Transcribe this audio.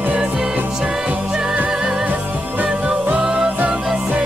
Music changes when the walls of the